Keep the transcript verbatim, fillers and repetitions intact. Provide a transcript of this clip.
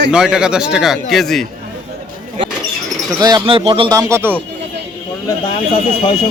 নয় টাকা দশ টাকা কেজি। তো তাই আপনার পটল দাম কত? পটলের দাম আছে ছয়শো।